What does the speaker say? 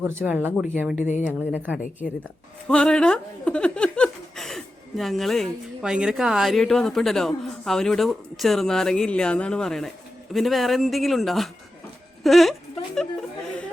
കുറച്ച് വെള്ളം കുടിക്കാൻ വേണ്ടി ദേ ഞങ്ങളിങ്ങനെ കടയിൽ കയറിയതാണ്. പറയടാ, ഞങ്ങളേ ഭയങ്കര കാര്യമായിട്ട് വന്നപ്പോണ്ടല്ലോ അവനിവിടെ ചെറുനാരങ്ങ ഇല്ല എന്നാണ് പറയണേ. പിന്നെ വേറെ എന്തെങ്കിലും ഉണ്ടോ?